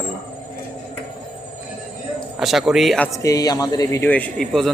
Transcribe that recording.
আশা করি আজকেই আমাদের এই ভিডিও এই পর্যন্ত।